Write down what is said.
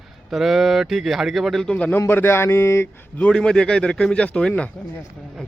तर ठीक आहे हाडके पाटील, तुमचा नंबर द्या आणि जोडीमध्ये काहीतरी कमी जास्त होईल ना? कमी जास्त.